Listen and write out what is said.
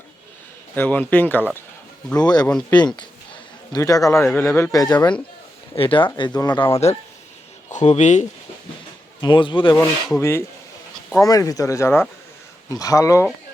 এবং pink colour, blue এবং pink দুইটা কালার অ্যাভেলেবেল পেয়ে যাবেন। এই দোলনাটা আমাদের খুবই মজবুত এবং খুবই কমের ভিতরে যারা ভালো।